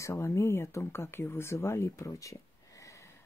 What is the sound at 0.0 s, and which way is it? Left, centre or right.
Speech, left.